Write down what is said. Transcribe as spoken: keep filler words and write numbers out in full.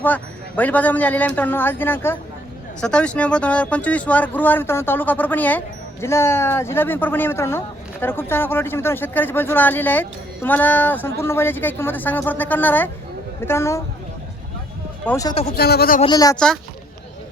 बैल बाजारामध्ये आलेला आहे मित्रांनो. आज दिनांक सत्तावीस नोव्हेंबर दोन हजार पंचवीस, वार गुरुवार मित्रांनो. तालुका परभणी आहे, जिल्हा जिल्हा बी परभणी आहे मित्रांनो. तर खूप चांगल्या क्वालिटीचे मित्रांनो शेतकऱ्याचे बैलजोडा आलेले आहेत. तुम्हाला संपूर्ण बैलाची काही किंमत सांगण्याचा प्रयत्न करणार आहे मित्रांनो. पाहू शकता, खूप चांगला बाजार भरलेला आहे आजचा.